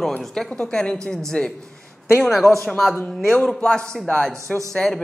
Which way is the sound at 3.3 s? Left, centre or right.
Centre.